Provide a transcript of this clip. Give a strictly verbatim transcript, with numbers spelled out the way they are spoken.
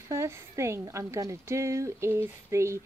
First thing I'm gonna do is the